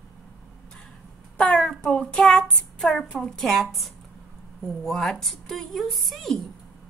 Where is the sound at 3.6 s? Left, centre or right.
Centre.